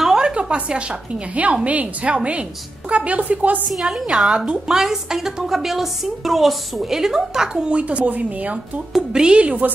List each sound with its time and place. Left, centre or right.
0.0 s a sound: centre
0.3 s a sound: right
1.3 s a woman's voice: right
3.7 s a woman's voice: centre
7.6 s a woman's voice: right
9.1 s a woman's voice: centre